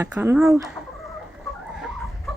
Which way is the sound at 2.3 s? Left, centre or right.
Centre.